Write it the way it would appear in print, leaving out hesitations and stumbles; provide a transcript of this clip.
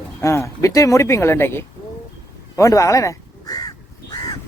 ஆ, with முடிப்பீங்களா இன்றைக்கு? வேண்டு வாங்களே.